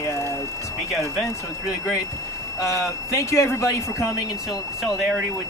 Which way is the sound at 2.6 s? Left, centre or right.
Left.